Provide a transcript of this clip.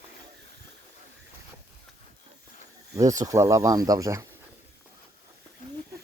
Висохла лаванда вже.